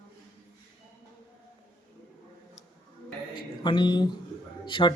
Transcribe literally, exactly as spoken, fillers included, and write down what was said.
आणि ह्या.